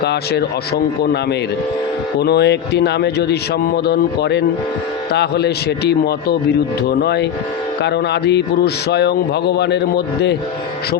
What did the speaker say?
প্রকাশের অসংখ্য নামের কোনো একটি নামে যদি সম্বোধন করেন, তাহলে সেটি মতবিরুদ্ধ নয়, কারণ আদি পুরুষ স্বয়ং ভগবানের মধ্যে।